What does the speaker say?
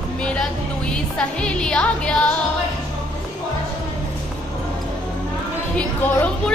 মেরা দুই সাহেলি আ গয়া। কি গরম।